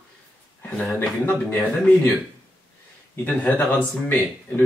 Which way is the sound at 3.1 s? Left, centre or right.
Left.